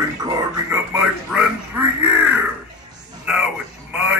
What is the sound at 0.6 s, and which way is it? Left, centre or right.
Speech, centre.